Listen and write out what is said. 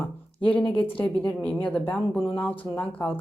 Yerine getirebilir miyim ya da ben bunun altından kalkabilir